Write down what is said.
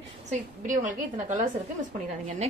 So இப்படி உங்களுக்கு இத்தனை கலர்ஸ் இருக்கு, மிஸ் பண்ணிடாதீங்க.